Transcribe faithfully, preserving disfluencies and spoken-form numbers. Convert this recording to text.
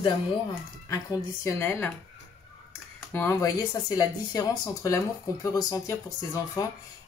D'amour inconditionnel. Bon, hein, vous voyez, ça c'est la différence entre l'amour qu'on peut ressentir pour ses enfants.